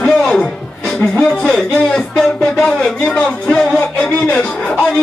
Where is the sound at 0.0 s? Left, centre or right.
Centre.